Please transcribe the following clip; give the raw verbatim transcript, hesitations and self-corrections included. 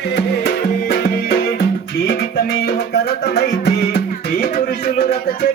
జీవితమే ఒక రథమైతే స్త్రీ పురుషులు రథ.